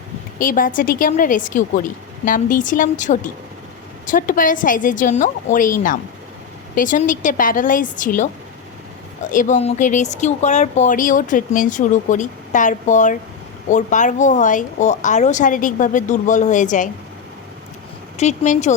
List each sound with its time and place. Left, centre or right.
0.3 s speech: left
9.3 s speech: left
18.2 s speech: left